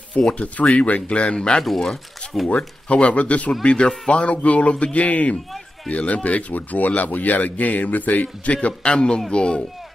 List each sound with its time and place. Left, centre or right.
0.3 s speech: left
1.6 s speech: centre
2.5 s speech: left
3.6 s speech: left
5.0 s speech: left
6.5 s a man's voice: left
8.8 s speech: left